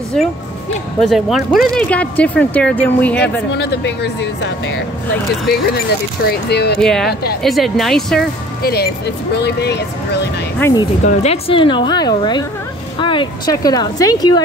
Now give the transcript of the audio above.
Zoo? Yeah. Was it one? What do they got different there than we have? It's one of the bigger zoos out there. Like, it's bigger than the Detroit Zoo. Yeah. Is it nicer? It is. It's really big. It's really nice. I need to go. That's in Ohio, right? Uh-huh. All right, check it out. Thank you.